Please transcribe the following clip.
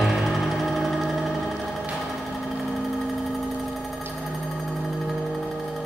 (no speech)